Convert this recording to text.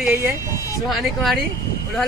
यही है सुहानी कुमारी।